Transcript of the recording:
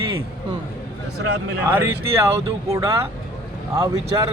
ಆ ರೀತಿ ಯಾವುದು ಕೂಡ ಆ ವಿಚಾರ.